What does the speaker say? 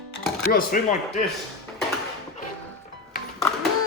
You gotta swim like this.